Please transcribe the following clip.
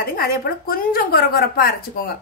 அதே போல் கொஞ்சம் கொர கொரப்பாக அரைச்சிக்கோங்க.